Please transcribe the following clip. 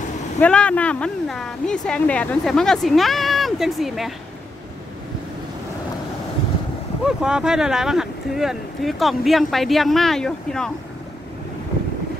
เวลาน้ำมันมีแสงแดดจังซี้ มันก็สิงามจังซี้แหม อุ้ย ขออภัยหลายๆ ว่าหั่นถือกล้องเดี่ยงไปเดี่ยงมาอยู่พี่น้อง